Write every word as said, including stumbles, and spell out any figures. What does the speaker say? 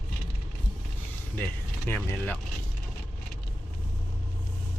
เด้แนมเห็นแล้ว